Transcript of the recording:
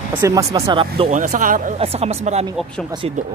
Kasi mas masarap doon. At saka mas maraming option kasi doon.